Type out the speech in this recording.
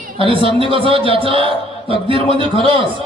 आणि संधी कसं, ज्याच्या तकदीरमध्ये खरंच.